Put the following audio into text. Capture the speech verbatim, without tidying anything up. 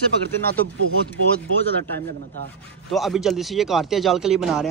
से पकड़ते ना तो बहुत बहुत बहुत ज़्यादा टाइम लगना था। तो अभी जल्दी से ये काटते हैं, जाल के लिए बना रहे हैं।